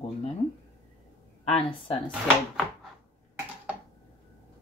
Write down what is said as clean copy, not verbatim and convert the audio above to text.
ጎመኑ አነስ አነስ ያሉ።